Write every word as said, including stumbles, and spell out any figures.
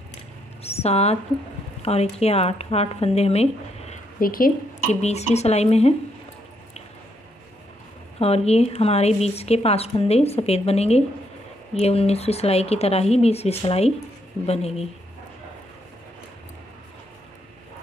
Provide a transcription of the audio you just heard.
सात और एक ये आठ, आठ फंदे हमें देखिए ये बीसवीं सिलाई में है और ये हमारे बीच के पांच फंदे सफ़ेद बनेंगे। ये उन्नीसवीं सिलाई की तरह ही बीसवीं सिलाई बनेगी।